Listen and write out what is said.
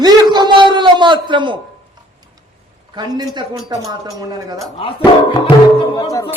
నీ కుమారుల మాత్రము ఖండించకుండా మాత్రం ఉండను కదా.